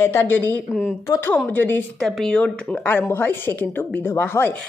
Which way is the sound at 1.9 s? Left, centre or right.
Centre.